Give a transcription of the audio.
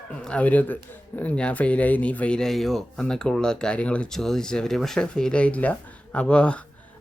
അവർ ഞാൻ ഫെയിലായി, നീ ഫെയിലായോ എന്നൊക്കെ ഉള്ള കാര്യങ്ങളൊക്കെ ചോദിച്ചവർ. പക്ഷേ ഫെയിലായിട്ടില്ല. അപ്പോൾ.